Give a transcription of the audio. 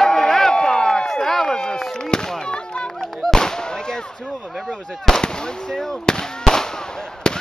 That box, that was a sweet one. Mike has two of them. Remember, it was a 2-for-1 sale?